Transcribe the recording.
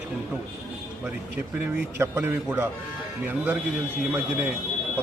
ఉంటూ మరి చెప్పినవి చెప్పనివి కూడా మీ అందరికీ తెలిసి ఈ మధ్యనే.